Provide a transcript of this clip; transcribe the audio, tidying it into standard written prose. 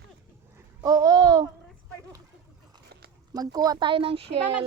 Oo. Magkuha tayo ng shell.